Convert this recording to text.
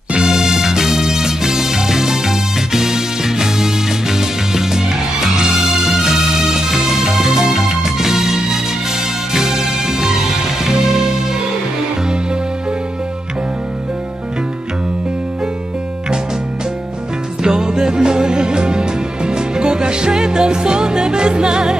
Здобевно е кога шетам со тебе, знаеш.